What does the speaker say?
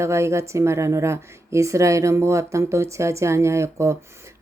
이같이 말하노라. 이스라엘은 모압 땅도 취하지 아니하였고.